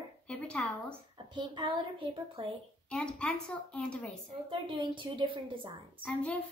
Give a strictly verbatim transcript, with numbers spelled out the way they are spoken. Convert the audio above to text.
Paper towels, a paint palette or paper plate, and a pencil and eraser. Both are doing two different designs. I'm doing